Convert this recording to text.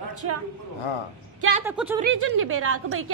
अच्छा। हाँ। क्या तो कुछ रीजन नहीं बेरा कि भाई।